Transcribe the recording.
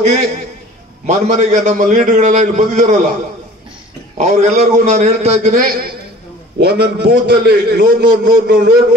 ಹೋಗಿ ಮನೆಗೆ ನಮ್ಮ ಲೀಡರ್ಗಳೆಲ್ಲ ಇಲ್ಲಿ ಬಂದಿದ್ದಾರಲ್ಲ, ಅವ್ರಿಗೆಲ್ಲರಿಗೂ ನಾನು ಹೇಳ್ತಾ ಇದ್ದೀನಿ, ಒಂದೊಂದು ಬೂತ್ ಅಲ್ಲಿ 100 100 100 100 100.